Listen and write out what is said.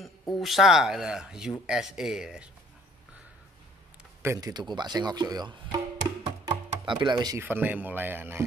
USA lah, USA. Ben dituku Pak Sengok sok ya. Tapi lek wis event mulai enek.